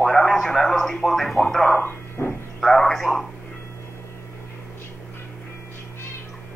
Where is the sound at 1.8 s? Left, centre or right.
Left.